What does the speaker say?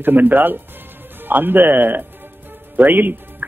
என்றால் அந்த ரயில்.